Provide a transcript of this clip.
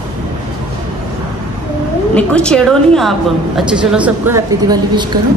निक्कू छेड़ो नहीं आप। अच्छा चलो सबको हैप्पी दिवाली विश करो।